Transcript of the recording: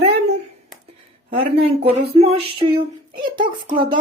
Крему гарненько розмащую і так складаю.